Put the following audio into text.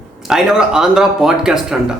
ఆయన ఎవరు? ఆంధ్ర పాడ్కాస్ట్ అంట.